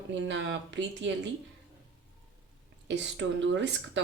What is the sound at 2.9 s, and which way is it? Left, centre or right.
Speech, right.